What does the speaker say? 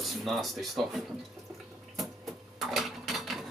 Some nasty stuff.